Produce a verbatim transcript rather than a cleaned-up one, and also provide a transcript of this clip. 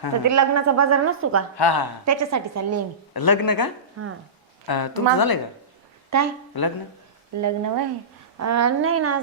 तर ते लग्नाचा बाजार नसतो का, हा हा त्याच्यासाठी चालले मी. लग्न का? हा. अं, तुमचं झालंय का? काय? लग्न. लग्न वय? अं, नाही ना.